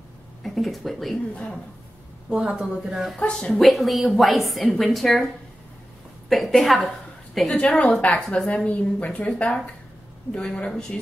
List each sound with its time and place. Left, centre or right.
0.4 s speech: centre
2.2 s speech: centre
3.2 s speech: centre
3.5 s a woman's voice: centre
6.2 s a woman's voice: centre
7.6 s a woman's voice: left; by 11.0 s centre